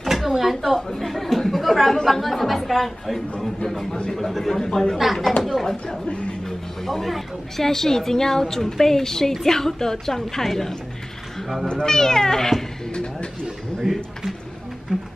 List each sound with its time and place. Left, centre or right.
0.0 s a sound: centre
0.4 s chatter: centre
2.0 s a woman's voice: centre
4.9 s speech: centre
6.0 s speech: left
6.4 s a woman's voice: centre
11.7 s a woman's voice: centre
12.9 s speech: left
13.9 s speech: centre